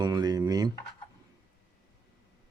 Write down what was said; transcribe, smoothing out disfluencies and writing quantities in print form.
Lehimleyeyim.